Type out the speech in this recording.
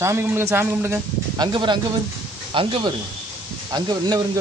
சாமி கும்பிடுங்க, சாமி கும்பிடுங்க. அங்கே பாரு, அங்கே பாரு, அங்கே பாரு, அங்கே என்ன பாருங்க.